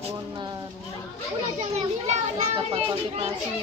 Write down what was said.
उसका पापा के पास ही।